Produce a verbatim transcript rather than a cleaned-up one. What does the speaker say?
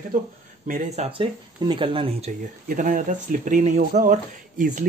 तो मेरे हिसाब से ये निकलना नहीं चाहिए, इतना ज़्यादा स्लिपरी नहीं होगा और ईजिली।